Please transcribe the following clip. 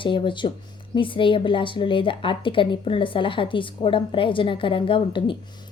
చేయవచ్చు. మీ శ్రేయోభిలాషులు లేదా ఆర్థిక నిపుణుల సలహా తీసుకోవడం ప్రయోజనకరంగా ఉంటుంది.